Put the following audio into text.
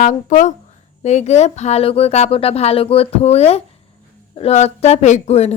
তারপর লেগে ভালো করে কাপড়টা ভালো করে ধরে রসটা বের করে নেব।